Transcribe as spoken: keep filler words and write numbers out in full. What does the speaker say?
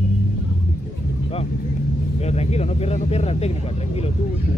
Vamos. Pero tranquilo, no pierdas, no pierdas la técnica, tranquilo, tú.